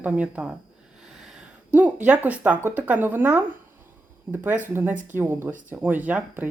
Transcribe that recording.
Пам'ятаю. Ну, якось так. От така новина ДПС у Донецькій області. Ой, як приємно.